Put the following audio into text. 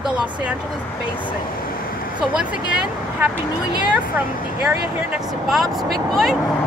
The Los Angeles Basin. So once again, Happy New Year from the area here next to Bob's Big Boy.